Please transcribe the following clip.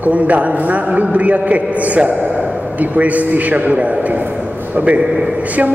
Condanna l'ubriachezza di questi sciagurati. Va bene, siamo